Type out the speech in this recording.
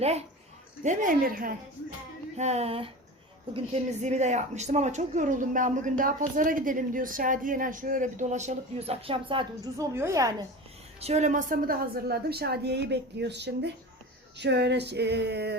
Değil mi Emirhan? He. Bugün temizliğimi de yapmıştım ama çok yoruldum ben. Bugün daha pazara gidelim diyoruz. Şadiye'yle şöyle bir dolaşalım diyoruz. Akşam saati ucuz oluyor yani. Şöyle masamı da hazırladım. Şadiye'yi bekliyoruz şimdi. Şöyle.